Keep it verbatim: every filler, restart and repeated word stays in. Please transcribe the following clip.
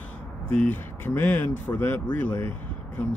The command for that relay comes